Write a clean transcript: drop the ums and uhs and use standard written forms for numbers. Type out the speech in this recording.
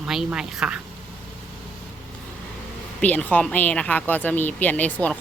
ให้ใหม่ค่ะ เปลี่ยนคอมแอร์นะคะ ก็จะมีเปลี่ยนในส่วน